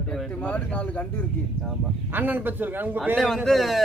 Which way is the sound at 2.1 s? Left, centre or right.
Right.